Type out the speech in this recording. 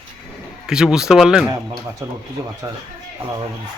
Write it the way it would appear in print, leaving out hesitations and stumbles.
কিছু বুঝতে পারলেন? হ্যাঁ, মানে বাচ্চা নড়তেছে, বাচ্চা আলাদা।